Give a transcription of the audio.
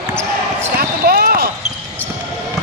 Stop the ball.